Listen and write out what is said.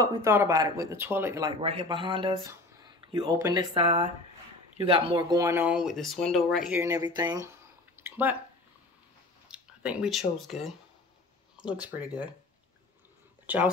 What we thought about it with the toilet, like right here behind us. You open this side, you got more going on with this window right here and everything. But I think we chose good. Looks pretty good. But y'all.